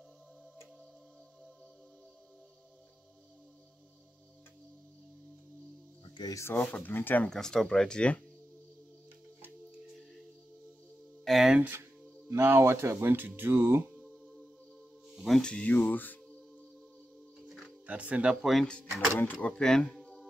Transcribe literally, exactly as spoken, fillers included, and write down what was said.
Okay, so for the meantime, you can stop right here. And now what we are going to do, we're going to use that center point and we're going to open.